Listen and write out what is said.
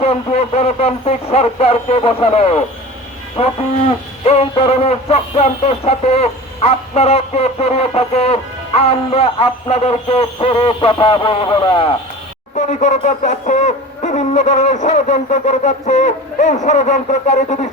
দিয়ে গণতান্ত্রিক সরকারকে বসানো। যদি এই ধরনের চক্রান্তের সাথে আপনারাও কেউ জড়িয়ে থাকেন, আমরা আপনাদেরকে ছেড়ে কথা বলবো না। তৈরি করে যাচ্ছে, বিভিন্ন ধরনের ষড়যন্ত্র করে যাচ্ছে। এই ষড়যন্ত্রকারী যদি